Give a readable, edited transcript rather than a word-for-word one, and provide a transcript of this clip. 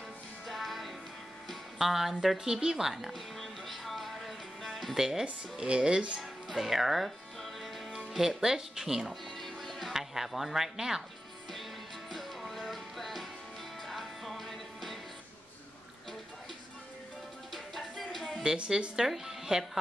On their TV lineup. This is their Hitlist channel I have on right now. This is their hip